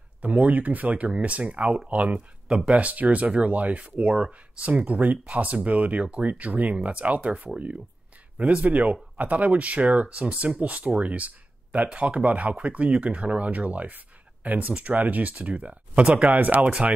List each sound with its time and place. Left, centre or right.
0.2 s speech: right
16.3 s speech: right